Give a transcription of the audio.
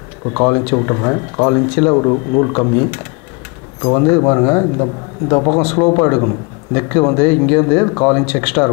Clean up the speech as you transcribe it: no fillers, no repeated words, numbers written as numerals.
இப்போ 1/4 இன்ச்சு விட்டுறேன். 1/4 இன்ச்சில் ஒரு நூல் கம்மி. இப்போ வந்து பாருங்கள், இந்த பக்கம் ஸ்லோப்பாக எடுக்கணும். நெக்கு வந்து இங்கேருந்து 1/4 இன்ச் எக்ஸ்ட்ரா.